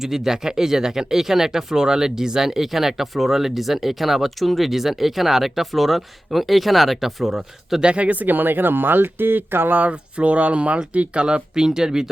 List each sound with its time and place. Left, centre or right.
0.0 s speech: centre
7.8 s speech: right
9.7 s speech: right; by 12.0 s centre